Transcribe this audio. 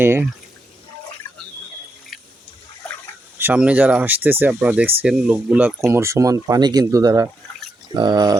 সামনে যারা আসতেছে আপনারা দেখছেন লোকগুলা কোমর সমান পানি কিন্তু তারা।